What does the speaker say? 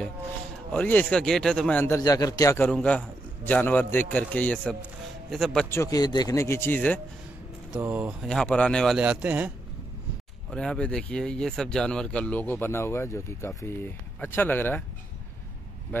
और ये इसका गेट है, तो मैं अंदर जाकर क्या करूँगा, जानवर देख करके। ये सब बच्चों के देखने की चीज़ है, तो यहाँ पर आने वाले आते हैं। और यहाँ पे देखिए ये सब जानवर का लोगो बना हुआ है जो कि काफ़ी अच्छा लग रहा है।